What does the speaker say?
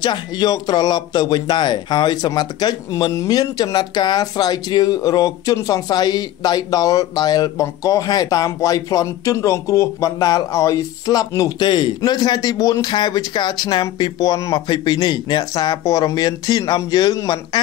ចាស់យកត្រឡប់ទៅវិញដែរ ហើយសមត្ថកិច្ចមិនមានចំណាត់ការស្រាវជ្រាវរកជនសង្ស័យដៃដល់ដែលបង្កហេតុតាមវាយប្លន់ជនរងគ្រោះបណ្ដាលឲ្យស្លាប់នោះទេ។ នៅថ្ងៃទី4ខែវិច្ឆិកាឆ្នាំ2022នេះ អ្នកសារព័ត៌មាន TNM យើងមិន